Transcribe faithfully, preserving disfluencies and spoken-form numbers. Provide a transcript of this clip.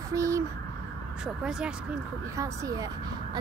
Cream truck. Where's the ice cream truck? You can't see it. And